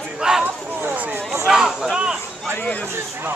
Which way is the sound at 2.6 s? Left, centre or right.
Left.